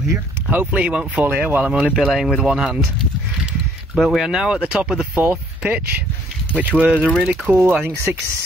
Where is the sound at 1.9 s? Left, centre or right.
Centre.